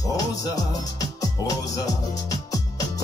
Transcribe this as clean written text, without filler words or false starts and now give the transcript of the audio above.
Rosa, Rosa.